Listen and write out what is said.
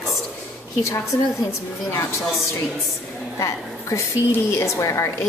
He talks about things moving out to the streets, that graffiti is where art